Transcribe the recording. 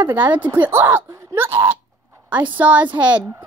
I have to clear. Oh! No! I saw his head.